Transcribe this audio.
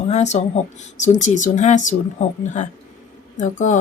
25 26 04 05 06 นะคะ แล้วก็